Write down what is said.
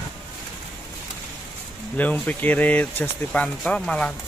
Lha wong pikire jastipan to malah.